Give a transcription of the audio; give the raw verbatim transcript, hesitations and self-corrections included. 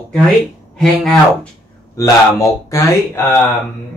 Cái hangout là một cái uh,